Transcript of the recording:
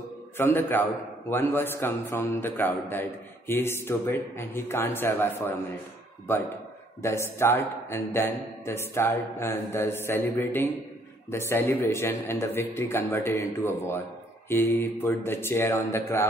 From the crowd, one voice come from the crowd that he is stupid and he can't survive for a minute. But the start and then the start, the celebration and the victory converted into a war. He put the chair on the crowd.